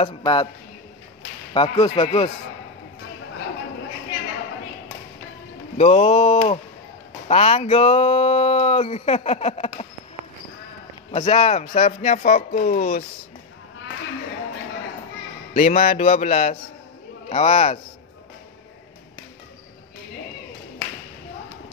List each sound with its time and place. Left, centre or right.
0.0 s speech: centre
1.5 s a man's voice: centre
5.8 s speech: left
11.1 s speech: left
15.5 s speech: left